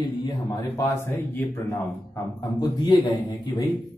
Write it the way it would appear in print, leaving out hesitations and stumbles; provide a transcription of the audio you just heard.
लिए हमारे पास है ये प्रोनाउन हमको दिए गए हैं कि भाई।